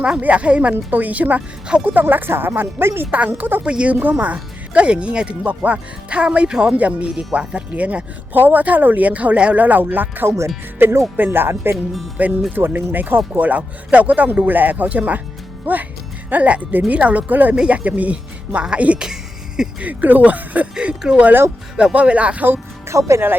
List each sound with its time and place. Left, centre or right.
0.2 s speech: right
3.1 s speech: right
3.6 s speech: right
10.2 s speech: right
10.8 s speech: right
12.2 s speech: right
12.5 s speech: right
17.5 s speech: right
18.9 s music: centre
19.8 s speech: right
20.7 s speech: centre
21.9 s speech: right
22.9 s speech: right